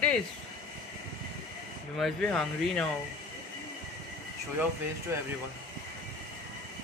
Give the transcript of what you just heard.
This. You must be hungry now. Show your face to everyone.